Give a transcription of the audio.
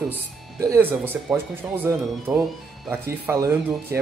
Beleza, você pode continuar usando, eu não estou aqui falando que é